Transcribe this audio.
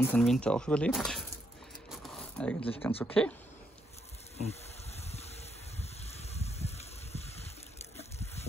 Den Winter auch überlebt. Eigentlich ganz okay. Und